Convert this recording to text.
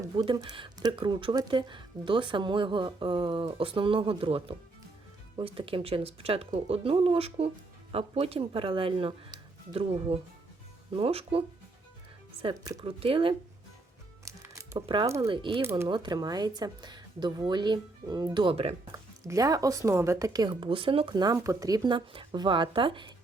Будемо прикручувати до самого основного дроту. Ось таким чином. Спочатку одну ножку, а потім паралельно другу ножку. Все прикрутили, поправили, і воно тримається доволі добре. Для основи таких бусинок нам потрібна вата.